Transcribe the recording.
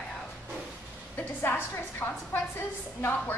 Out. The disastrous consequences not worth.